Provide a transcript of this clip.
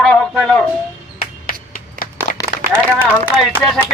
ಕೂಡ ಹೋಗ್ತಾ ಇಲ್ಲ ಅವರು. ಯಾಕಂದ್ರೆ ಅಂತ ಇಚ್ಛಾಶಕ್ತಿ.